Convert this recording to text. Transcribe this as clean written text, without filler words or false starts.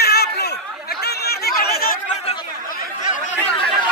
आप लोग। एकदम।